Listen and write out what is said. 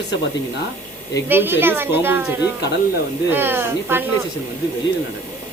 பார்த்தீங்கன்னா எக்கும் சரி ஸ்பெர்மும் சரி கடலில் வந்து பண்ணி ஃபர்டிலைசேஷன் வந்து வெளியில் நடக்கும்.